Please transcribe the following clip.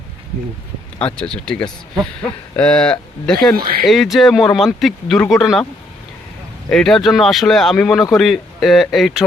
আচ্ছা আচ্ছা, ঠিক আছে। দেখেন, এই যে মর্মান্তিক দুর্ঘটনা, এইটার জন্য আসলে আমি মনে করি এই।